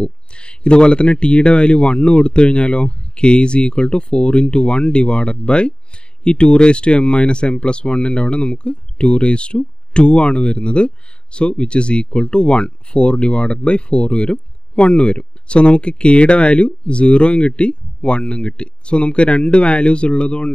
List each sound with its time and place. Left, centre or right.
0.0 s speech: left